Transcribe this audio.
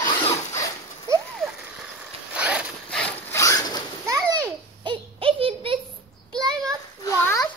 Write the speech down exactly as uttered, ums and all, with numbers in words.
This is Daddy, is, is it this slime up what?